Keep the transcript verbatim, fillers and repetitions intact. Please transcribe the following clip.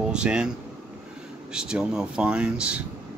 Holes in, still no fines.